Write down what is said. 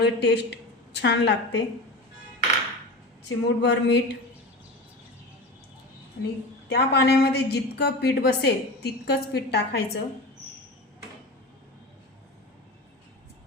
Taste छान लागते. चिमूटभर मीठ आणि त्या पाण्यामध्ये जितकं पीठ बसेल तितकंच पीठ टाकायचं.